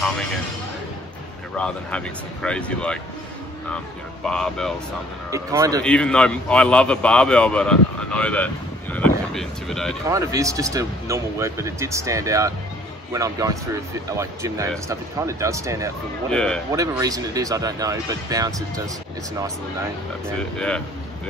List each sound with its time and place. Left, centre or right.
1.6 s a man's voice: centre
4.3 s a man's voice: centre
5.3 s speech: centre
5.9 s a man's voice: centre
10.0 s speech: centre
16.3 s a man's voice: centre
16.7 s speech: centre
20.5 s a man's voice: centre